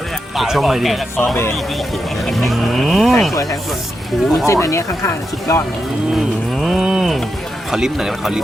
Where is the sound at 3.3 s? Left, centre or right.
Left.